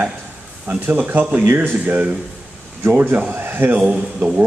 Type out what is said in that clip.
Until a couple of years ago, Georgia held the world.